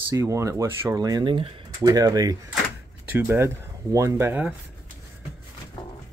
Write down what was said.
C1 at Westshore Landing. We have a 2-bed, 1 bath.